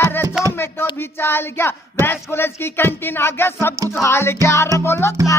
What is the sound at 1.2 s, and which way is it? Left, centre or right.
Speech, left.